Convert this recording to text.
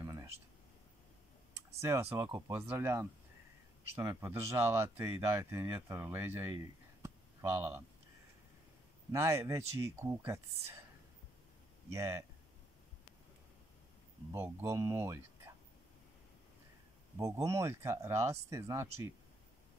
Nešto. Sve vas ovako pozdravljam što me podržavate i dajete mi vjetar u leđa i hvala vam. Najveći kukac je bogomoljka. Bogomoljka raste, znači,